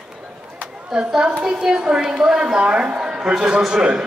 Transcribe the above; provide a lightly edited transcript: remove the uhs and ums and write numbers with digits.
The substitutes for England are 교체 선수는.